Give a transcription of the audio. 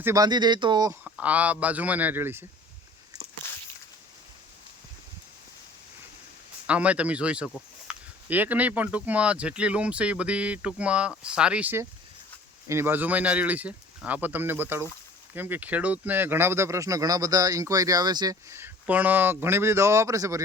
બાંધી દે તો આ બાજુમાં નારિયેળી છે. આમાંય તમે જોઈ શકો, એક નહીં પણ ટૂંકમાં જેટલી લૂમ છે એ બધી ટૂંકમાં સારી છે. એની બાજુમાં નારિયેળી છે. આ પણ તમને બતાડું, કેમ કે ખેડૂતને ઘણા બધા પ્રશ્ન, ઘણા બધા ઇન્ક્વાયરી આવે છે, પણ ઘણી બધી દવા વાપરે છે, પણ.